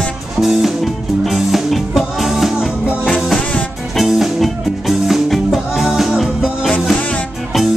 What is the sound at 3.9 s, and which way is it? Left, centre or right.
Music, centre.